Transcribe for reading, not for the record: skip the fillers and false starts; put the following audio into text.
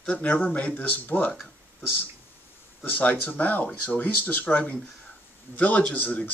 that never made this book, the Sights of Maui. So he's describing villages that